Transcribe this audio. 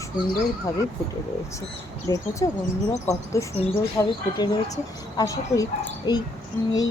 সুন্দরভাবে ফুটে রয়েছে। দেখেছো বন্ধুরা, কত সুন্দরভাবে ফুটে রয়েছে। আশা করি এই।